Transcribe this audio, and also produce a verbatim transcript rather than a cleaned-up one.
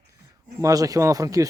В межах Івано-Франківської.